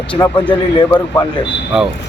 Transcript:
చిన్నప్పటి నుంచి లేబర్కి పని లేదు.